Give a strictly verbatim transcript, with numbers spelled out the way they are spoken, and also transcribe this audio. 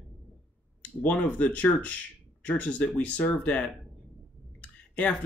One of the church churches that we served at, after